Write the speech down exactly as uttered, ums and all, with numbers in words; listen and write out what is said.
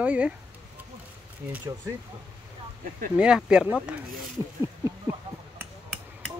Hoy, ve. Y en chorcito. Mira, piernota.